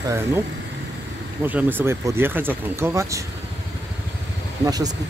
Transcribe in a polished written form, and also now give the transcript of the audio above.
PN-u. Możemy sobie podjechać, zatankować nasze skutery.